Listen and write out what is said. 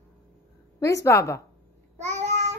Where's Baba? Baba.